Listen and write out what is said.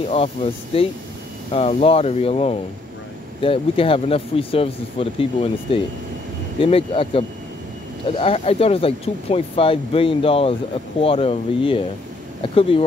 Off of a state lottery alone, that we can have enough free services for the people in the state. They make like I thought it was like $2.5 billion a quarter of a year. I could be wrong.